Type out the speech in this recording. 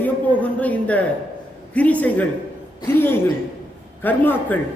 போகின்ற இந்த கிரிசைகள், கிரியைகள், கர்மாக்கள்.